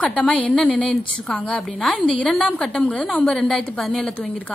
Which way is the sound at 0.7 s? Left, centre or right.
Centre.